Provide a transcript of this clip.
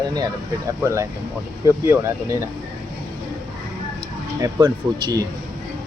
เนี่ยเป็นแอปเปิลอะไรผมออกเปรี้ยวๆนะตัวนี้นะ แอปเปิลฟูจิ